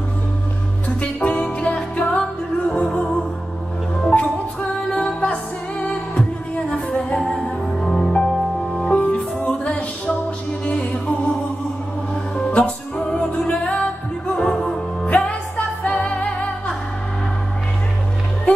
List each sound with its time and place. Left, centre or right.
1.0 s music: left
4.1 s music: left; by 8.9 s centre
8.9 s music: left
12.4 s music: left
14.3 s music: centre
15.5 s music: left